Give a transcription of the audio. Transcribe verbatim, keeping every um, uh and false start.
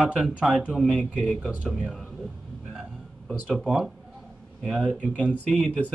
And try to make a custom U R L. Uh, first of all, here you can see this.